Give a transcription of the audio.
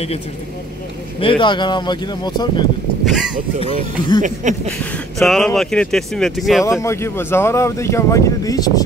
Getirdik. Neydi Hakan abi makine? Motor muydu? Motor evet. Sağlam makine teslim ettik. Ne yaptı? Sağlam makine. Zahar abideyken makinede hiçbir şey.